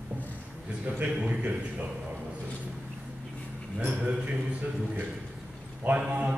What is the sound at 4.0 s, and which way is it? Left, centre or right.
Speech, right.